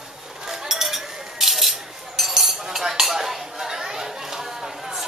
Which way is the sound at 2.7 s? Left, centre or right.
Centre.